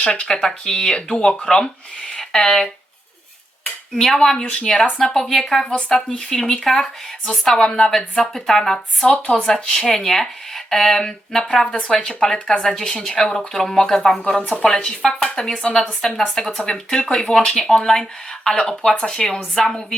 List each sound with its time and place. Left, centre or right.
0.0 s speech: centre
3.9 s speech: centre
5.6 s speech: centre
6.1 s speech: centre
14.3 s speech: left